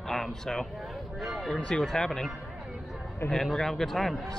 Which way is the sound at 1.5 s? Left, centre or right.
Centre.